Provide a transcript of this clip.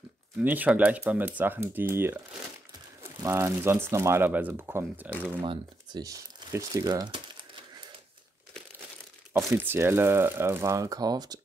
Nicht vergleichbar mit Sachen, die man sonst normalerweise bekommt. Also wenn man sich richtige offizielle Ware kauft.